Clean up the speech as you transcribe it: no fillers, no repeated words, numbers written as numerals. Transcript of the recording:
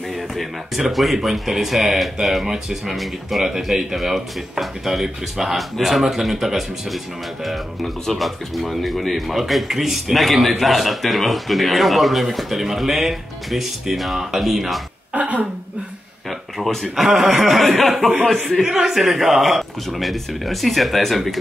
Meie teeme. Selle põhipoint oli see, et me otsisime mingeid toredaid leide või outfit'e, mida oli üpris vähe. Kui sa mõtled nüüd tagasi, mis oli sinu meeldejäävam? Nagu sõbrad, kes ma niikuinii ma Okei, Kristina. Nägin neid lähedalt terve õhtu nii-öelda. Minu kolm lemmikut oli Marleen, Kristina, Liina. Ja Roosi. Ja Roosi. Roosi oli ka. Kui sulle meeldis see video, siis jäta SMP.